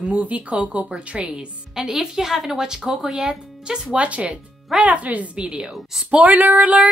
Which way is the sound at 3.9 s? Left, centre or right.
Right.